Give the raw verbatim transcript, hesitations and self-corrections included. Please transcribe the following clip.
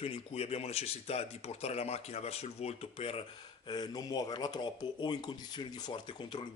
In cui abbiamo necessità di portare la macchina verso il volto per eh, non muoverla troppo o in condizioni di forte controluce.